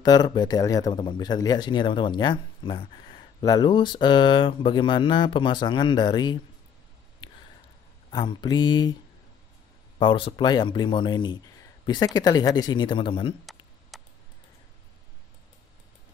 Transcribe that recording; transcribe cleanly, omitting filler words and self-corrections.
BTL-nya teman-teman. Bisa dilihat sini ya teman-teman ya. Nah, lalu bagaimana pemasangan dari ampli power supply ampli mono ini? Bisa kita lihat di sini teman-teman.